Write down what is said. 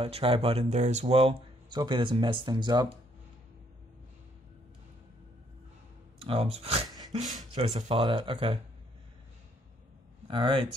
Tripod in there as well. So hopefully it doesn't mess things up. Oh, I'm supposed to follow that. Okay. All right.